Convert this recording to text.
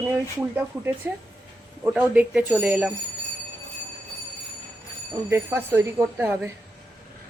ওই ফুলটা ফুটেছে, ওটাও দেখতে চলে এলাম। ব্রেকফাস্ট তৈরি করতে হবে।